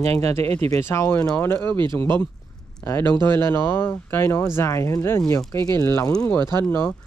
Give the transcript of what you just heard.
Nhanh ra rễ thì về sau nó đỡ bị rụng bông. Đấy, đồng thời là cây nó dài hơn rất là nhiều, cái lóng của thân nó.